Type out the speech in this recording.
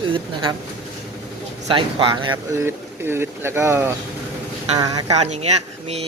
อืดนะครับ ซ้ายขวานะครับ อืดอืดแล้วก็ อาการอย่างเงี้ยมี